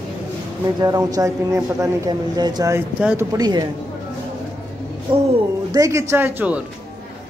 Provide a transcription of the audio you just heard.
मैं जा रहा हूँ चाय पीने, पता नहीं क्या मिल जाए। चाय तो पड़ी है। ओ देखिए चाय चोर।